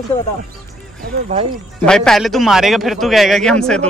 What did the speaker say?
अरे भाई भाई पहले तू मारेगा फिर तू कहेगा कि हमसे दो।